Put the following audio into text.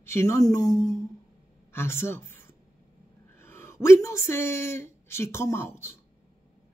She no know herself. We know say she come out.